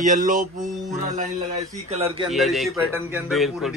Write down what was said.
Yellow पूरा line लगा इसी कलर के अंदर, इसी पैटर्न के अंदर।